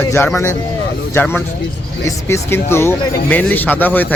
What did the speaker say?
German spitz কিন্তু mainly সাদা হয়ে থাকে।